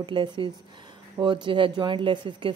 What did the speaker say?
Laces और जो है जॉइंट लेसेस के।